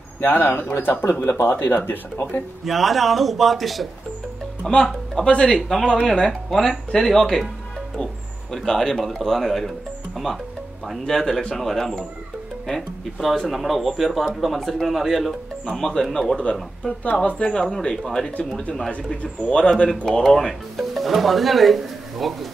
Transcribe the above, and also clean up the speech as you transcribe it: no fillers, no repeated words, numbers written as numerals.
ഞാനാണ് ഇവിടെ ചപ്പിളിപ്പിലെ പാർട്ടിയുടെ അധ്യക്ഷൻ. ഓക്കെ, ഞാനാണ് ഉപാധ്യക്ഷൻ. അമ്മ അപ്പൊ ശരി, നമ്മൾ ഇറങ്ങിയണേ മോനെ. ശരി, ഓക്കെ. ഓ, ഒരു കാര്യം പറഞ്ഞു, പ്രധാന കാര്യമുണ്ട് അമ്മ. പഞ്ചായത്ത് ഇലക്ഷനാണ് വരാൻ പോകുന്നത്. ഇപ്രാവശ്യം നമ്മുടെ OPR പാർട്ടിയുടെ മത്സരിക്കണമെന്ന് അറിയാലോ. നമുക്ക് തന്നെ വോട്ട് തരണം. ഇപ്പോഴത്തെ അവസ്ഥയൊക്കെ അറിഞ്ഞൂടെ? ഇപ്പൊ അരിച്ച് മുടിച്ച് നശിപ്പിച്ച് പോരാത്തതിന് കൊറോണ. അല്ല പതിഞ്ഞടേ നോക്ക്.